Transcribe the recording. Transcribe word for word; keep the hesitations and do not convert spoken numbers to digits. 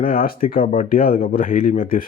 யாஸ்திகா பாட்டியா, அதுக்கப்புறம் Hayley Matthews.